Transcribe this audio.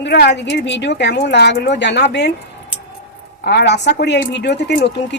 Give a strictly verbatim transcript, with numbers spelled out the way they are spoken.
বন্ধুরা, আজকের ভিডিও কেমন লাগলো জানাবেন, আর আশা করি এই ভিডিও থেকে নতুন কিছু।